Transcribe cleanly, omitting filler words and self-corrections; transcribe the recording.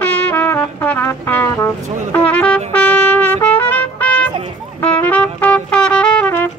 It's only.